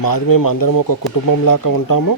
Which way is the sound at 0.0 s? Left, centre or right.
Left.